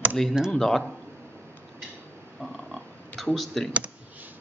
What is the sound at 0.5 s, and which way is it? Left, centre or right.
Speech, centre.